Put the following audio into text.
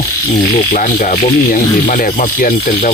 ลูกหลานก็บ่มีหยังสิมาแลกมาเปลี่ยนตั้งแต่